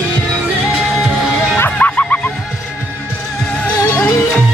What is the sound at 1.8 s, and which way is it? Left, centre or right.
Music, left.